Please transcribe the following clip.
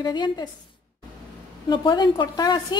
Ingredientes. Lo pueden cortar así.